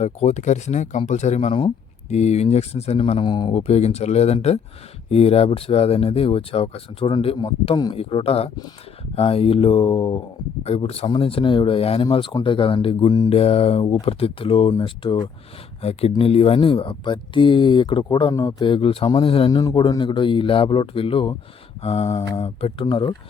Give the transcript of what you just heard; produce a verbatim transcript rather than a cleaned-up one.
కోతి కరిసినే కంపల్సరీ మనము ఈ ఇంజెక్షన్స్ అన్ని మనము ఉపయోగించాలి. లేదంటే ఈ ర్యాబిట్స్ వ్యాధి అనేది వచ్చే అవకాశం. చూడండి, మొత్తం ఇక్కడ వీళ్ళు ఇప్పుడు సంబంధించిన యానిమల్స్కి ఉంటాయి కదండి, గుండె, ఊపిరితిత్తులు, నెక్స్ట్ కిడ్నీలు, ఇవన్నీ ప్రతి ఇక్కడ కూడా పేగులు సంబంధించిన అన్ని కూడా ఇక్కడ ఈ ల్యాబ్లో వీళ్ళు పెట్టున్నారు.